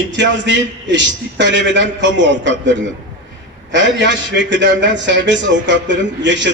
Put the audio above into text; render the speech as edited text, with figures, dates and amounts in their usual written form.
İmtiyaz değil, eşitlik talep eden kamu avukatlarının, her yaş ve kıdemden serbest avukatların yaşadığı